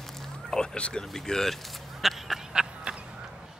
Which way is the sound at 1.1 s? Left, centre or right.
Centre.